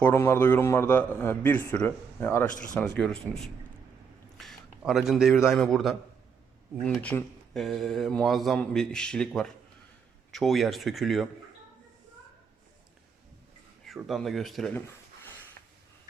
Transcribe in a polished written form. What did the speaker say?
Forumlarda, yorumlarda bir sürü araştırırsanız görürsünüz. Aracın devir daimi burada. Bunun için muazzam bir işçilik var. Çoğu yer sökülüyor. Şuradan da gösterelim.